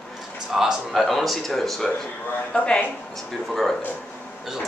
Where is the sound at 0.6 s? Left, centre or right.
Centre.